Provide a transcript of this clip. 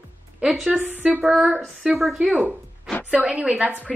It's just super, super cute. So anyway, that's pretty